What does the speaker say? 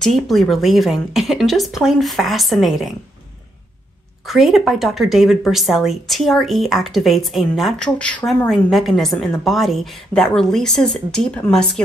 Deeply relieving and just plain fascinating. Created by Dr. David Berceli, TRE activates a natural tremoring mechanism in the body that releases deep muscular